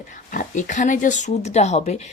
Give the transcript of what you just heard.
আর এখানে যে সুদটা হবে।